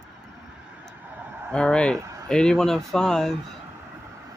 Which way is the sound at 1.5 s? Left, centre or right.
Centre.